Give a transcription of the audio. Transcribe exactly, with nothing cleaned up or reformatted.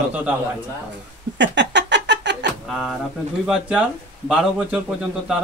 যতটা হয়। আর আপনার দুই বাচ্চার বারো বছর পর্যন্ত তারা।